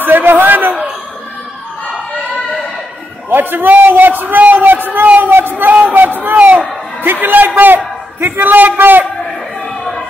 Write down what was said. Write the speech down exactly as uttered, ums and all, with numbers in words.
Stay behind him. Watch the roll, watch the roll, watch the roll, watch the roll, watch the roll. Kick your leg back. Kick your leg back.